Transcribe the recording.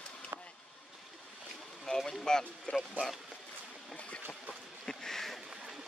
មកវិញបាត់ក្របបាត់។